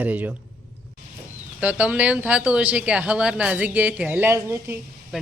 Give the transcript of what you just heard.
રહેજો. તો તમને એમ થતું હશે કે આ સવારના જગ્યાએથી હલ્યા જ નથી, પણ.